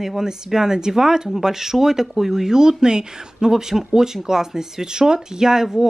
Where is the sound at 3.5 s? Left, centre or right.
Centre.